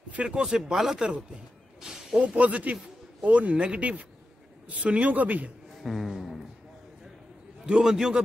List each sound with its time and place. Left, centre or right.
0.1 s speech: right
2.1 s a man's voice: right
5.8 s music: centre
7.6 s a man's voice: centre